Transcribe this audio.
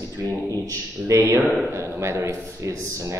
Between each layer, no matter if it's an